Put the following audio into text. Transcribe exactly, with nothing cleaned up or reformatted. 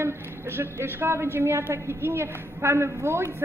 Że szkoła będzie miała takie imię. Pan wójt.